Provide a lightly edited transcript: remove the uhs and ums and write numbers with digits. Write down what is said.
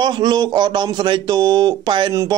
ស់លោកឧត្តមសេនីយ៍ទោប៉ែន។